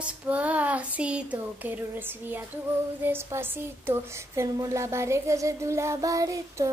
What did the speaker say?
Despacito, quiero respirar tu despacito, fermo la barriga de tu labarito.